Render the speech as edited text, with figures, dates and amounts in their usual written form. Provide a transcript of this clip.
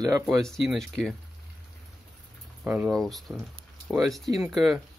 Для пластиночки, пожалуйста. Пластинка.